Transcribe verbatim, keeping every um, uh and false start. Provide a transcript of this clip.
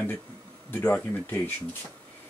The, the documentation.